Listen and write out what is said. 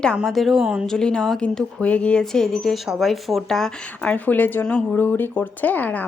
আমাদেরও অঞ্জলি নেওয়া কিন্তু হয়ে গিয়েছে। এদিকে সবাই ফোঁটা আর ফুলের জন্য হুড়োহুড়ি করছে, আর।